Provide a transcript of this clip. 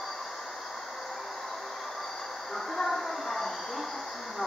6番乗り場に停車中の。